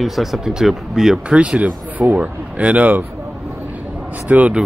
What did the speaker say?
Seems like something to be appreciative for and of. Still the